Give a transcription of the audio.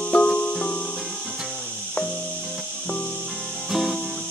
(no speech)